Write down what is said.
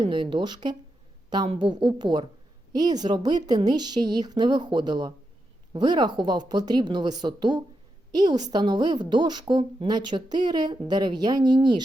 Дошки, там був упор, і зробити нижче їх не виходило. Вирахував потрібну висоту і установив дошку на чотири дерев'яні ніжки.